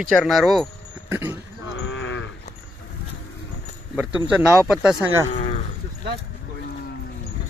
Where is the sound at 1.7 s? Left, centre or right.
Left.